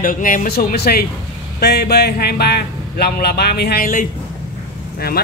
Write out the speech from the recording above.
Được em Mitsubishi TB23, lòng là 32 ly.